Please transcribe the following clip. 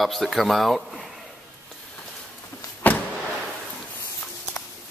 That come out.